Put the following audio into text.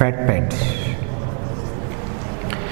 Fat pad.